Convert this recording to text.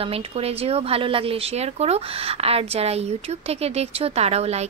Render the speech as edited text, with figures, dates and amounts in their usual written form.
Comment করে যেও, ভালো লাগলে শেয়ার করো, আর যারা ইউটিউব থেকে দেখছো তারাও লাইক।